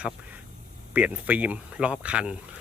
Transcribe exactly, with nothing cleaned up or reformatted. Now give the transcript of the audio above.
ครับ เปลี่ยนฟิล์มรอบคัน